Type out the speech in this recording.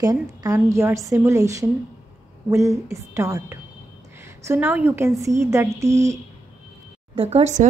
And your simulation will start. So now you can see that the cursor